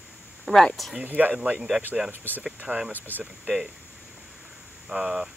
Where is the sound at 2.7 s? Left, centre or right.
Right.